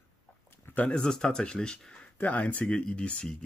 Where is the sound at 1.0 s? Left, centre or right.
Centre.